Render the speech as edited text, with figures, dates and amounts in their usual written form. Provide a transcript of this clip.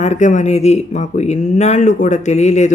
మార్గం అనేది మాకు ఇన్నాళ్ళు కూడా తెలియలేదు.